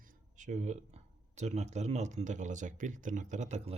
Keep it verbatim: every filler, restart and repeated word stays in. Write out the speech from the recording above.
Şu tırnakların altında kalacak pil. Tırnaklara takılacak.